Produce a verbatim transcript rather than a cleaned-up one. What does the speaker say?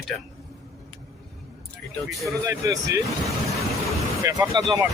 এটা এটা হচ্ছে ভিতরে যাইতেছি, পেপারটা জমা।